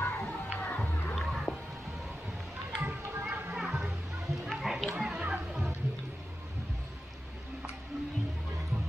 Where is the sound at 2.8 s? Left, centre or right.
Right.